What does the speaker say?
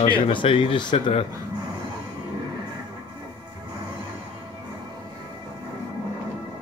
I was gonna say, you just sit there.